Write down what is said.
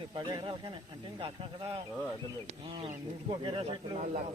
10 ఎకరాలకనే అంటే ఇంకా అక్కడక్కడ 100కు 20 చెట్లు.